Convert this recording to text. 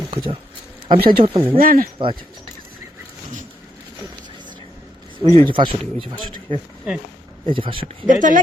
যাও, আমি সাহায্য করতাম না? না, না। আচ্ছা, আচ্ছা, ঠিক আছে। ওই যে 500 টাকা, ওই যে 500 টাকা, হ্যাঁ। এই যে 500 টাকা। দেবতা।